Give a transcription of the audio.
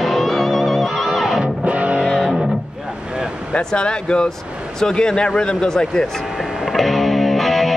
Yeah. That's how that goes. So again, that rhythm goes like this.